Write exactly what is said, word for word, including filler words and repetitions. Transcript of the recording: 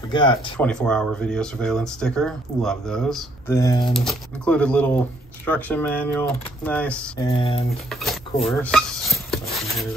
We got twenty-four hour video surveillance sticker. Love those. Then included little instruction manual. Nice. And of course, I can get it